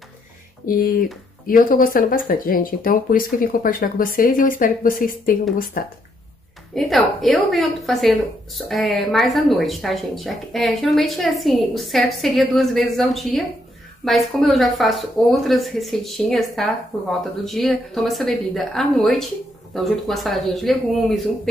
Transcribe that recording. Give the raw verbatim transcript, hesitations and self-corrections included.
E, e eu tô gostando bastante, gente. Então, por isso que eu vim compartilhar com vocês e eu espero que vocês tenham gostado. Então, eu venho fazendo é, mais à noite, tá, gente? É, geralmente, assim, o certo seria duas vezes ao dia, mas como eu já faço outras receitinhas, tá? Por volta do dia, tomo essa bebida à noite, então junto com uma saladinha de legumes, um